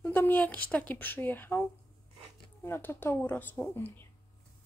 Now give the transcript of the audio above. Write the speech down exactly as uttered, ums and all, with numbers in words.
No do mnie jakiś taki przyjechał. No to to urosło u mnie.